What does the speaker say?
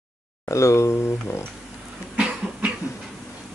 Halo.